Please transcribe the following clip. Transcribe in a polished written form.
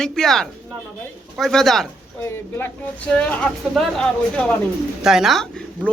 Pair? না না ভাই। কয় ফেদার? ওই ব্ল্যাকটা হচ্ছে 8 ফেদার আর ওইটা রানিং। তাই না? ব্লু।